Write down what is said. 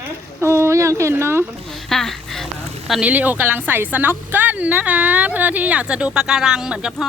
โอ้อยากเห็นเนาะอ่ะ ตอนนี้ลีโอกำลังใส่ snorkel นะคะ เพื่อที่อยากจะดูปะการังเหมือนกับพ่อ